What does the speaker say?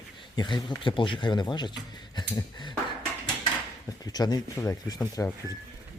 Ні, хай положи, хай вони важать. Ключа не відправляй, ключ нам треба. Ключ.